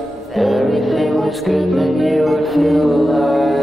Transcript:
If everything was good, then you would feel alive.